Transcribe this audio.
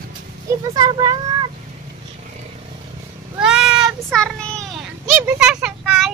Ih, besar banget. Wah, besar nih. Ini besar sekali.